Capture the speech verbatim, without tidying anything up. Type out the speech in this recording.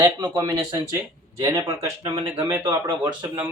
બ્લેકનું combination છે. જેને પણ કસ્ટમરને ગમે તો આપણા વોટ્સએપ નંબર.